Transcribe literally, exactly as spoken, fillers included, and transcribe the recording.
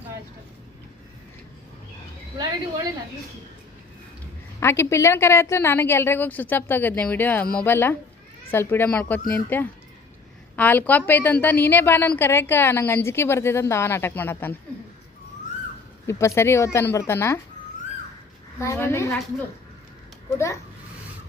ಭಾಳ ಇಷ್ಟ. ಉಳ್ಳಾಗಡ್ಡಿ ಹೋಳಿಲ್ಲ. ಆಕಿ ಪಿಲ್ಲನ್ ಕರೆ ಹತ್ರ ನನಗೆ ಎಲ್ರಿಗೂ ಹೋಗಿ ಸ್ವಿಚ್ ಆಫ್ ತೆಗದ್ನೆ ವಿಡಿಯೋ ಮೊಬೈಲ. ಸ್ವಲ್ಪ ವಿಡಿಯೋ ಮಾಡ್ಕೋತ ನಿಂತೆ. ಅಲ್ಲಿ ಕಾಪಿ ಐತಂತ ನೀನೇ ಬಾ ನನ್ನ ಕರೆಯಕ, ನಂಗೆ ಅಂಜಿಕೆ ಬರ್ತೈತಂತ ಅವ ನಾಟಕ ಮಾಡತ್ತಾನ. ಇಪ್ಪತ್ತು ಸರಿ ಹೋಗ್ತಾನ ಬರ್ತಾನ. ಹಾಕ್ಬಿಡು.